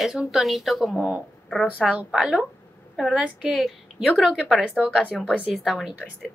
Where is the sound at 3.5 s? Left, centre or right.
Centre.